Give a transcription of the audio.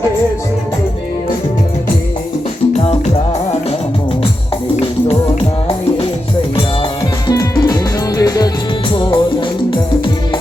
చేసుకుని ఉన్నది నా ప్రాణము నీలో నా యేసయ్యా, నిన్ను విడచిపోనన్నది.